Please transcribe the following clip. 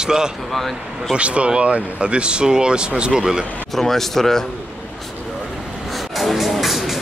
Šta? Poštovanje. Poštovanje. A di su, ove smo izgubili? Majstore.